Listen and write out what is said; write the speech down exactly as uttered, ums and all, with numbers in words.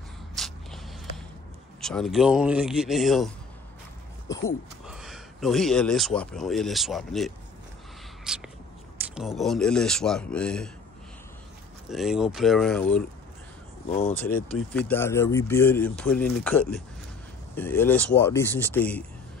Trying to go on and get to him. Ooh. No, he L S swapping. I'm L S swapping it. I'm going to L S swapping, man. I ain't gonna play around with it. Going to take that three fifty out of there, rebuild it, and put it in the cutlass. And L S swap this instead.